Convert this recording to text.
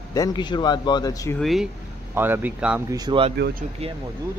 दिन की शुरुआत बहुत अच्छी हुई और अभी काम की शुरुआत भी हो चुकी है। मौजूद।